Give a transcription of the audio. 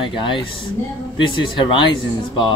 Hi guys, this is Horizons Bar.